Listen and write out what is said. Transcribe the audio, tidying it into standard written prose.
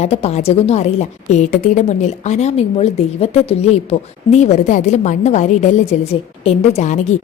അത് പാചകമൊന്നും അറിയില്ല. ഏട്ടത്തിയുടെ മുന്നിൽ അനാമികമോള് ദൈവത്തെ തുല്യ ഇപ്പോ. നീ വെറുതെ അതിൽ മണ്ണ് വാരിയിടല്ലേ ജലജെ. എന്റെ ജാനകി.